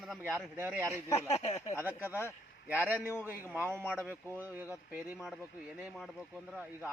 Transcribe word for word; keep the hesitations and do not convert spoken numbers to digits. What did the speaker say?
ನಮ್ಗೆ ಯಾರು ಹಿಡಿಯೋರು ಯಾರು ಇದ್ದಿಲ್ಲ. ಅದಕ್ಕದ ಯಾರೇ ನೀವು ಈಗ ಮಾವು ಮಾಡಬೇಕು, ಈಗ ಪೇರಿ ಮಾಡಬೇಕು, ಏನೇ ಮಾಡಬೇಕು ಅಂದ್ರೆ ಈಗ.